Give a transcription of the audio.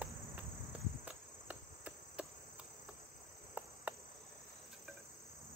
(no speech)